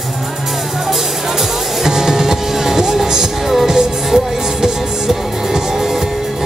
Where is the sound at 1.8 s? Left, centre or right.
Centre.